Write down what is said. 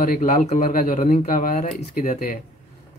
और एक लाल कलर का जो रनिंग का वायर है इसके देते हैं।